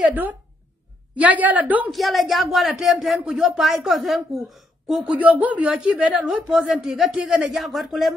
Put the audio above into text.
Ye döt. Ya jɔl a döŋ ciɛl ë ja gual atem tɛ̈n, ku jɔ paai kɔ̈th tɛ̈n, ku jɔ guɔ̈p riɔ̈ɔ̈c cï ben a luɔi poth en tik, ë tik en ë ja gɔt, ku le.